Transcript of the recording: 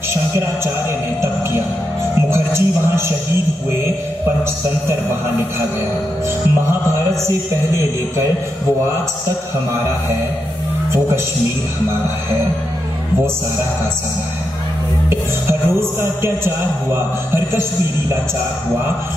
शंकराचार्य ने तप किया, मुखर्जी वहां शहीद हुए, पंचतंत्र वहां लिखा गया। महाभारत से पहले लेकर वो आज तक हमारा है, वो कश्मीर हमारा है, वो सारा का सारा है। हर रोज का अत्याचार हुआ, हर कश्मीरी लाचार हुआ।